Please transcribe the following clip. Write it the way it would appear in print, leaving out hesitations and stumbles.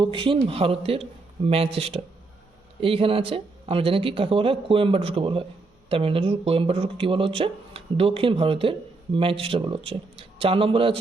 দক্ষিণ ভারতের ম্যানচেস্টার এইখানে আছে। আমরা জানি কি কাকে বলা হয়? কোয়েম্বাটুরকে বলা হয়। তামিলনাড়ুর কোয়েম্বাটুরকে কী বলা হচ্ছে? দক্ষিণ ভারতের ম্যানচেস্টার বলা হচ্ছে। 4 নম্বরে আছে।